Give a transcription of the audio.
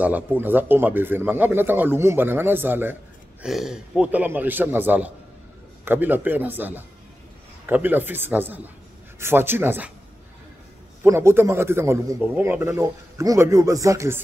Mpo naza homme ya baévénement. Nga mpe natanga Lumumba na nga nazala, mpo otala Maréchal nazala, Kabila père nazala, Kabila fils nazala, Fatshi naza, mpo nabotamaka te ntango ya Lumumba. Ngomona pena no Lumumba bio bazacle.